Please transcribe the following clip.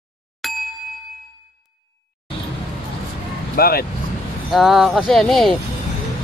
Bakit? Kasi ano eh.